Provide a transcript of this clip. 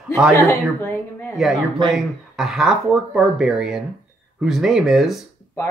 You're playing a man. Yeah, you're playing a half-orc barbarian whose name is...